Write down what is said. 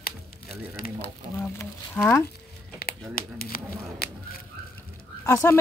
Dali ra ni maukab. Ha? Dali ra ni maukab. Asa?